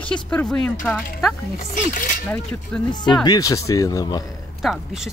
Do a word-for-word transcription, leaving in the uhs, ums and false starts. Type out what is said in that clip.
Є первинка, так, не всіх, навіть от не вся. У більшості її нема. Так, більшості.